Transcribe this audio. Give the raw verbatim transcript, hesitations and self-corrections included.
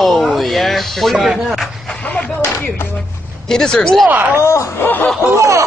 Holy Yeah, for sure. I'm a bit like you. You're like. He deserves What? Oh.